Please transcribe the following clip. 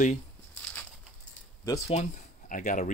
This one, I got a